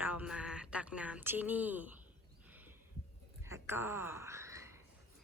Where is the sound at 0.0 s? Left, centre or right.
Centre.